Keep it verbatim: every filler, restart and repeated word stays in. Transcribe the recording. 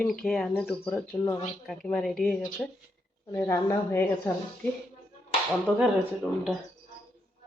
খেয়ে আনে দুপুরের জন্য আমার কাকিমা রেডি হয়ে গেছে, মানে রান্না হয়ে গেছে আর কি। অন্ধকার হয়েছে রুমটা।